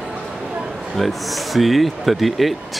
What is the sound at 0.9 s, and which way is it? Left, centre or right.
Speech, centre.